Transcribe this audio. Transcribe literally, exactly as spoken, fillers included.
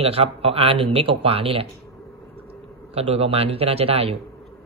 แหละครับ เอา R หนึ่งเมกกว่าๆนี่แหละ ก็โดยประมาณนี้ก็น่าจะได้อยู่